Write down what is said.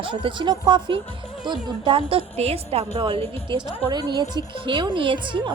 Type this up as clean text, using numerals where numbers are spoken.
সাথে ছিল কফি। তো দুর্দান্ত টেস্ট, আমরা অলরেডি টেস্ট করে নিয়েছি, খেয়েও নিয়েছি।